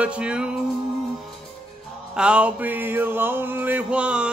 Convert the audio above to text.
You, I'll be a lonely one.